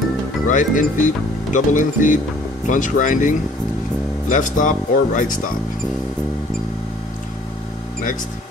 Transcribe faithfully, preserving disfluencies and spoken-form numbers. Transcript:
Right infeed, double infeed, plunge grinding, left stop or right stop. Next.